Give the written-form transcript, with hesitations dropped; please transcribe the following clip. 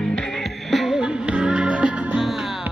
Wow.